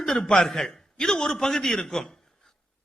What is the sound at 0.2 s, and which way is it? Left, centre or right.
A man's voice, left.